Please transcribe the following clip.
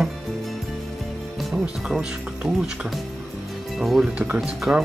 Ось така ось шкатулочка. Доволі така цікава.